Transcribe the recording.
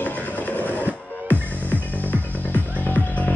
(no speech)